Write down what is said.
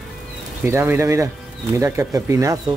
Mira, mira, mira. Mira qué pepinazo.